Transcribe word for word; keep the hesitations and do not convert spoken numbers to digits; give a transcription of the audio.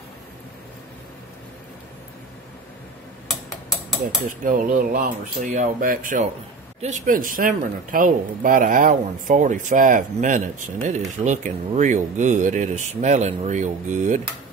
Let this go a little longer. See y'all back shortly. This has been simmering a total of about an hour and forty-five minutes, and it is looking real good. It is smelling real good.